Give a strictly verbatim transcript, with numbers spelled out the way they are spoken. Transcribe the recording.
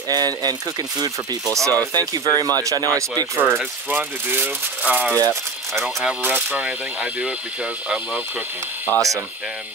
And, and cooking food for people. So uh, thank you very much. I know I speak pleasure. For... It's fun to do. Uh, yeah. I don't have a restaurant or anything. I do it because I love cooking. Awesome. And, and